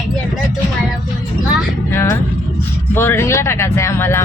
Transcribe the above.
गेलं तुम्हाला बोलवा. हा, बोरिंगला टाकायचं आहे आम्हाला.